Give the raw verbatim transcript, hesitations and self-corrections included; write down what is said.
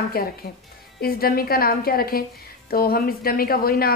क्या रखें, इस डमी का नाम क्या रखें, तो हम इस डमी का वही नाम।